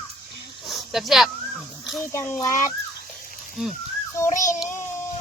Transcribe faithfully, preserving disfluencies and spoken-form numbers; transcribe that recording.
แซ่บ ที่จังหวัด อืม สุรินทร์